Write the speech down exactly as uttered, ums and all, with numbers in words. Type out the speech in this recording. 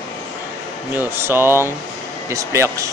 New song, display.